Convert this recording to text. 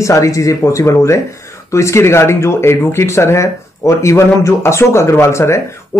सारी चीजें पॉसिबल हो जाए। तो इसके रिगार्डिंग जो एडवोकेट सर है और इवन हम जो अशोक अग्रवाल सर है,